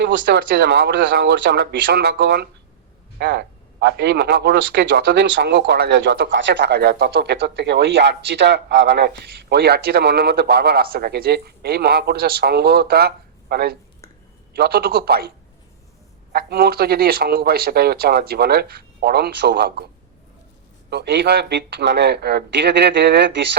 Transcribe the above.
বুঝতে পারছি যে মহাপুরুষের সঙ্গ করছি, আমরা ভীষণ ভাগ্যবান। হ্যাঁ, আর এই মহাপুরুষকে যতদিন সঙ্গ করা যায়, যত কাছে থাকা যায়, তত ভেতর থেকে ওই আর্জিটা, মানে ওই আর্জিটা মনের মধ্যে বারবার আসতে থাকে যে এই মহাপুরুষের সঙ্গটা মানে যতটুকু পাই, এক মুহূর্ত যদি সঙ্গ পাই, সেটাই হচ্ছে আমার জীবনের পরম সৌভাগ্য। তো এইভাবে মানে ধীরে ধীরে ধীরে ধীরে দীক্ষা।